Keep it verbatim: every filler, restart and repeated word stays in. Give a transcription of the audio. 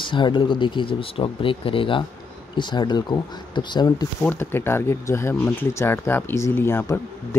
इस हर्डल को देखिए, जब स्टॉक ब्रेक करेगा इस हर्डल को तब चौहत्तर तक के टारगेट जो है मंथली चार्ट पे आप इजीली यहाँ पर।